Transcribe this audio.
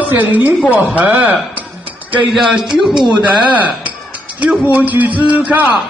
新年过后，给上菊花的，菊花举子卡。